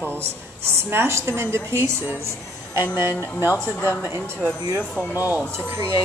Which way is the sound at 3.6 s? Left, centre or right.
Centre.